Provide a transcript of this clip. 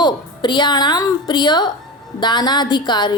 પ્રિયાણામ પ્રિય દાનાધિકારી.